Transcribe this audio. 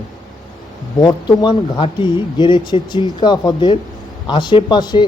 বর্তমান ঘাঁটি গেড়েছে চিল্কা হ্রদের আশেপাশে।